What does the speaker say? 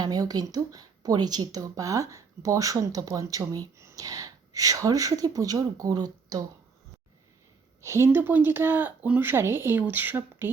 নামেও কিন্তু পরিচিত বা বসন্ত পঞ্চমী। সরস্বতী পুজোর গুরুত্ব। হিন্দু পঞ্জিকা অনুসারে এই উৎসবটি।